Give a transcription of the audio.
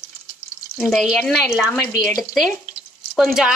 இந்த எண்ணெய் இல்லாமல் இப்படி எடுத்து கொஞ்சம்.